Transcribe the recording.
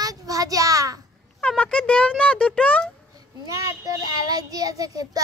মাছ ভাজা। আমাকে দেও না দুটো। না, তোর অ্যালার্জি আছে, খেতে।